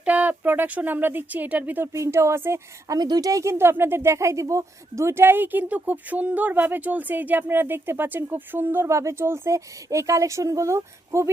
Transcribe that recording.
একটা প্রোডাকশন আমরা দিচ্ছি, এটার ভিতর প্রিন্টটাও আছে। আমি দুইটাই কিন্তু আপনাদের দেখাই দিব। দুইটাই কিন্তু খুব সুন্দরভাবে চলছে। এই যে আপনারা দেখতে পাচ্ছেন খুব সুন্দরভাবে চলছে এই কালেকশনগুলো খুবই।